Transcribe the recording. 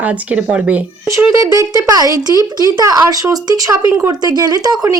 আজকের পর্বে। শুরুতে দেখতে পাই দীপ, গীতা আর স্বস্তিক শপিং করতে গেলে তখনই।